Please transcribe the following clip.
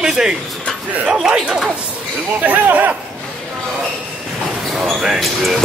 His age. Yeah. I'm light. What the hell happened? Oh, that ain't good.